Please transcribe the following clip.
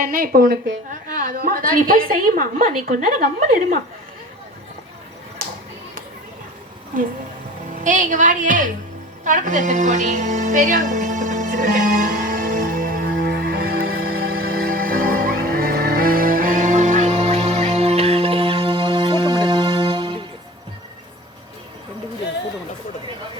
என்ன இப்போ உனக்கு? அம்மா, நீ போய் செய்யுமா. அம்மா, நீ கொஞ்ச நேரம் கம்முன்னு இருமா. ஏய், இங்க வாடி. ஏய், தொடப்பு எடுத்துட்டு போடி. பெரியவங்க. ரெண்டு வீடியோ ஃபோட்டோ மட்டும்.